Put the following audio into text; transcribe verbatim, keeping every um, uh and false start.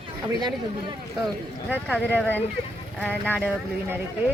அப்படிதானே சொல்லுங்க. கதிரவன் அஹ், நாடக குழுவினருக்கு.